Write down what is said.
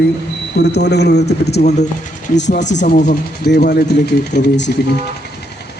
കുരുത്തോലകൾ ഉയർത്തിപ്പിടിച്ചുകൊണ്ട് വിശ്വാസി സമൂഹം ദേവാലയത്തിലേക്ക് പ്രവേശിക്കുന്നു.